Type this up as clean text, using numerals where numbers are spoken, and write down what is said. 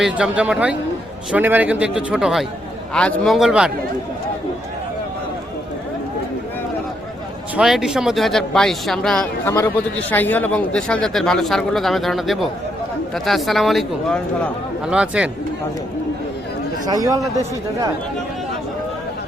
বেশ জমজমাট হয়, শনিবারে কিন্তু একটু ছোট হয়। আজ মঙ্গলবার 6 ডিসেম্বর 2022। আমরা খামার উপযোগী শাহিওয়াল এবং দেশাল জাতের ভালো সারগুলো দামে ধারণা দেবো। চাচা আসসালামু আলাইকুম, ভালো আছেন? শাহিওয়াল না দেশি চাচা?